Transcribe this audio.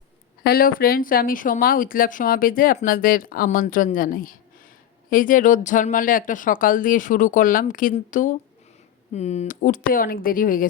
Hello friends, আমি Soma, with love Soma পেজে আপনাদের আমন্ত্রণ জানাই। এই যে রোদ ঝলমলে একটা সকাল দিয়ে শুরু করলাম, কিন্তু উঠতে অনেক দেরি হয়ে গেছে।